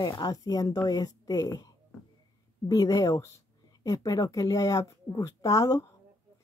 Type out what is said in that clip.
Haciendo videos. Espero que le haya gustado.